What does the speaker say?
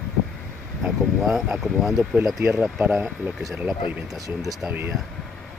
Acomodando pues la tierra para lo que será la pavimentación de esta vía.